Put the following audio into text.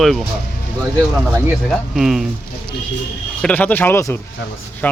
হইব। এটার সাথে ষাঁড় বাছুর।